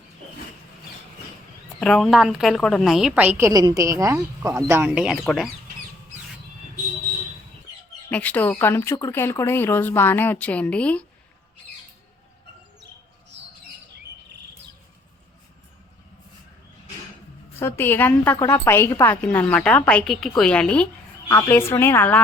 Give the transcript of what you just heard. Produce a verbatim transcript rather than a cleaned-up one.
Round ఆనపకాయలు కూడా ఉన్నాయి, పైకి వెళ్ళింది తీగ, కోద్దామండి అది కూడా. నెక్స్ట్ కనుపు చిక్కుడుకాయలు కూడా ఈరోజు బాగానే వచ్చాయండి. సో తీగంతా కూడా పైకి పాకిందనమాట, పైకి ఎక్కి కొయ్యాలి. ఆ ప్లేస్లో నేను అలా.